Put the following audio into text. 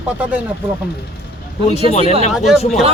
পাতা দেয় না পোলাপান। কোন সুমন? এর নাম কোন সুমন?